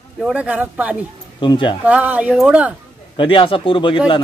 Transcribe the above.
एवढं घरात पाणी. तुमच्या? हा, एवढं. कधी असा पूर बघितला?